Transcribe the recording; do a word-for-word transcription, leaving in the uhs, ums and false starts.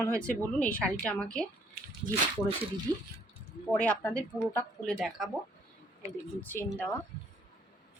হয়েছে বলুন। এই শাড়িটা আমাকে গিফট করেছে দিদি, পরে আপনাদের পুরোটা খুলে দেখাবো। এই দেখুন চেন দেওয়া।